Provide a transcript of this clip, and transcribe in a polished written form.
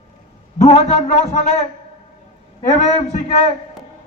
2009 সালে এমএমসিকে।